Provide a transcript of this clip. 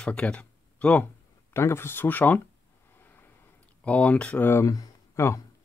Verkehrt. So, danke fürs Zuschauen. Und ja.